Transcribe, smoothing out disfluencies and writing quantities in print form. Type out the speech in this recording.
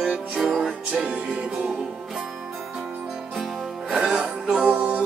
At your table, and I know.